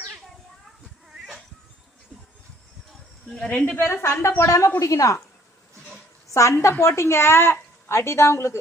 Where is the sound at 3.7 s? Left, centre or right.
Left.